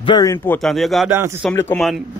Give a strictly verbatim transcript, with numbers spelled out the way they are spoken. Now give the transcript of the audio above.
Very important. You gotta dance to some little man.